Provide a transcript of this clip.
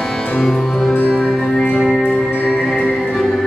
(no speech)